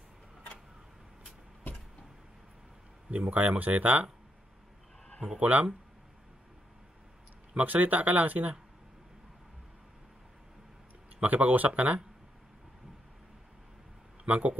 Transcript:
Hindi mo kaya magsalita? Mangkukulam? Magsalita ka lang, sina. Makipag-usap ka na? Mangkukulam.